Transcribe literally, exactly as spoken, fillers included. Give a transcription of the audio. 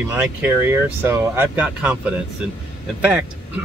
My carrier, so I've got confidence. And in fact,